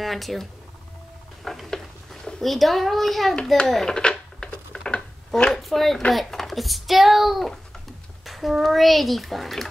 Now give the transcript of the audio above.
Want to. We don't really have the bullet for it, but it's still pretty fun.